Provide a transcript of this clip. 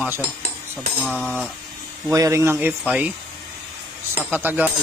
Mga sir, sa mga wiring ng FI sa katagalan.